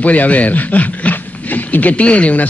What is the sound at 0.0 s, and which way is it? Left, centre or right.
A man's voice, left.